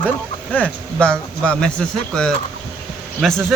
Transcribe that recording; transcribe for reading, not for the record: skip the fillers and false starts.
হ্যাঁ, বা মেসেজে।